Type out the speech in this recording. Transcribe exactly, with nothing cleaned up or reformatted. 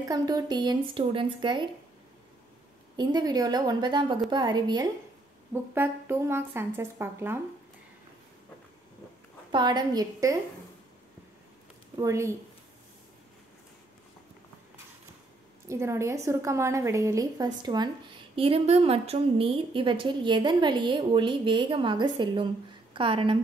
Welcome to T N Students Guide. இந்த வீடியோவில் ஒன்பதாம் வகுப்பு அறிவியல் book back two marks answers பார்க்கலாம். பாடம் எட்டு, ஒளி. இதனுடைய சுருக்கமான விடையளி. ஃபர்ஸ்ட் ஒன், இரும்பு மற்றும் நீர் இவற்றில் எதன் வழியே ஒளி வேகமாக செல்லும்? காரணம்.